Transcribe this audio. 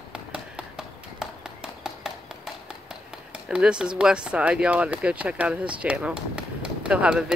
And this is West Side. Y'all ought to go check out his channel. He'll have a video.